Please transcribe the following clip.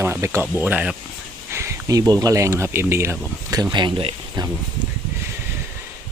มาไปเกาะโบได้ครับ มีโบก็แรงนะครับ MD ครับผม เครื่องแพงด้วยนะครับผม